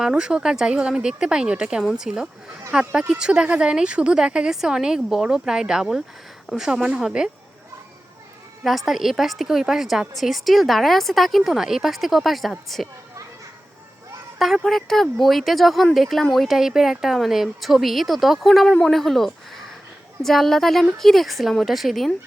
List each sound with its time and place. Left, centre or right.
0.0 s speech: centre
1.8 s a woman's voice: centre
6.7 s a woman's voice: centre
8.6 s a woman's voice: centre
14.3 s a woman's voice: centre